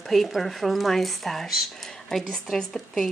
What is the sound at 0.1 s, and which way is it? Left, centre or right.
Speech, centre.